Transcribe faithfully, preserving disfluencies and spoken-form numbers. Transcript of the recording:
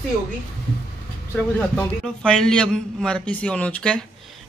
होगी, चलो आपको दिखाता हूँ अभी। तो फाइनली अब हमारा पीसी ऑन हो चुका है।